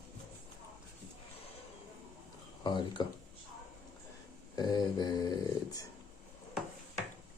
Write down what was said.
Harika. Evet.